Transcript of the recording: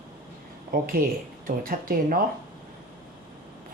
โอเค โจทย์ชัดเจนเนาะ